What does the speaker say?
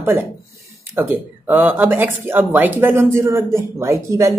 है। ओके, अब x की, अब y की वैल्यू हम जीरो रख दें, y की वैल्यू।